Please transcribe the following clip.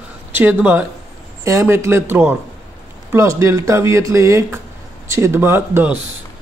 છેદમાં એમ એટલે 3 plus delta વી એટલે 1 છેદમાં 10.